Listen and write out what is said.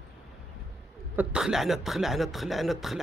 تخلعنا تخلعنا تخلعنا تخلعنا.